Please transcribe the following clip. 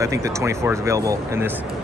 I think the 24 is available in this.